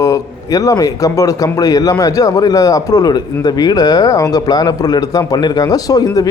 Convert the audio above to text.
எல்லாமே கம்பெனி எல்லாமே ஆச்சு. அப்புறம் இல்லை அப்ரூவல் வீடு. இந்த வீடை அவங்க பிளான் அப்ரூவல் எடுத்து தான் பண்ணியிருக்காங்க. ஸோ இந்த